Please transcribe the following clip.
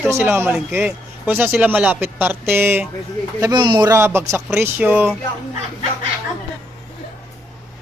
Dito sila mamalengke. Kung saan sila malapit parte. Sabi mo mura, bagsak presyo.